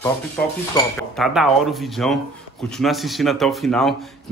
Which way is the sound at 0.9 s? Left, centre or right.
Centre.